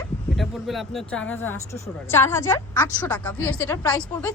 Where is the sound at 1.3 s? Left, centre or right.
Centre.